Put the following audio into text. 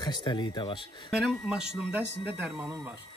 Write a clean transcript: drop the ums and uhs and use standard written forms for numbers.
Xəstəliyi də var. Mənim maşınımda əslində dərmanım var.